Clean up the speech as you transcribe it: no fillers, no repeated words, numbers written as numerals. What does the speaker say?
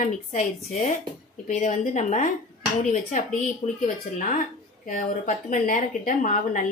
Mix ஆயிடுச்சு. இப்போ இதை வந்து நம்ம மூடி வச்சு அப்படியே புளிக்க வச்சிடலாம். ஒரு 10 மணி நேரம் கிட்ட மாவு நல்லா.